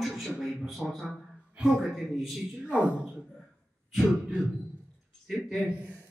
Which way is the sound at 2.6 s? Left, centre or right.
Centre.